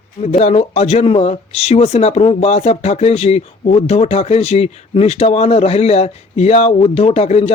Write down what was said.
मित्रांनो, अजन्म शिवसेना प्रमुख बाळासाहेब ठाकरेंशी, उद्धव ठाकरेंशी निष्ठावान राहिलेल्या या उद्धव ठाकरेंच्या.